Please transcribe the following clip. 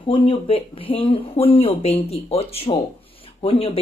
Hunyo 28. Hunyo.